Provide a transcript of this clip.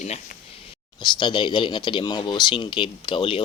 Na. Basta dali-dali na ta di, mga bossing, kay kauli.